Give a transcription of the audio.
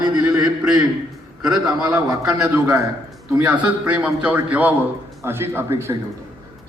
दिलेलं हे प्रेम खरंच आम्हाला वाखाणण्याजोगं आहे. तुम्ही असंच प्रेम आमच्यावर ठेवावं अशीच अपेक्षा ठेवतो.